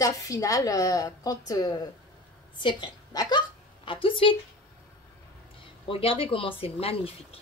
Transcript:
Final quand c'est prêt. D'accord? À tout de suite. Regardez comment c'est magnifique.